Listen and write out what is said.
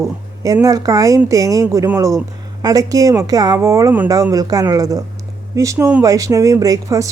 എന്നാൽ കായും തേങ്ങയും കുരുമുളകും അടയ്ക്കയുമൊക്കെ ആവോളം ഉണ്ടാവും വിൽക്കാനുള്ളത്. വിഷ്ണുവും വൈഷ്ണവിയും ബ്രേക്ക്ഫാസ്റ്റ്.